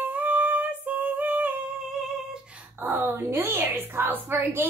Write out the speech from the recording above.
Eve. Oh, New Year's calls for a game.